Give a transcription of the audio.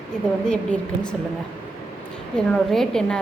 இது வந்து எப்படி இருக்குன்னு சொல்லுங்கள். என்னோடய ரேட் என்ன?